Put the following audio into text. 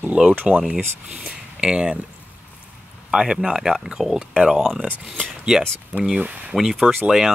Low 20s, and I have not gotten cold at all on this. Yes, when you first lay